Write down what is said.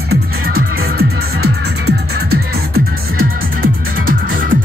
(no speech)